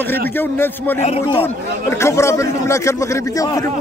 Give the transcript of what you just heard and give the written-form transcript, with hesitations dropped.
المغربية والناس مال المدن الكبرى بالمملكة المغربية وكل.